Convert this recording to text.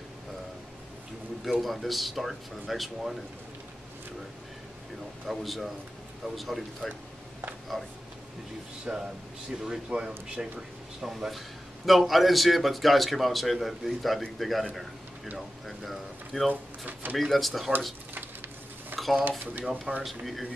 We build on this start for the next one, and you know, that was Huddy type outing. Did you see the replay on the Schaefer stone back? No, I didn't see it, but guys came out and said that they thought they got in there, you know. And, you know, for me, that's the hardest call for the umpires. If you